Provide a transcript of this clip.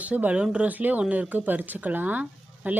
Balloon ரோஸ்லேயே ஒன்று இருக்குது, பறிச்சுக்கலாம். நல்லா.